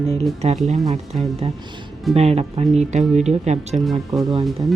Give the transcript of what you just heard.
ಹೇಳಿ ತರಲೆ ಮಾಡ್ತಾಯಿದ್ದ. ಬೇಡಪ್ಪ, ನೀಟಾಗಿ ವೀಡಿಯೋ ಕ್ಯಾಪ್ಚರ್ ಮಾಡಿಕೊಡು ಅಂತಂದು.